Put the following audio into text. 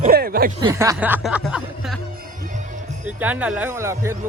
એ બાકી એ ક્યારના લાવ્યો ઓલા ફેસબુક.